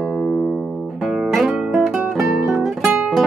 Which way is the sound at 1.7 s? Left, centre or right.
Centre.